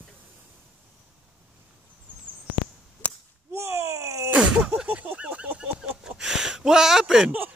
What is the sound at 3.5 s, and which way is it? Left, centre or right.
Groan, right.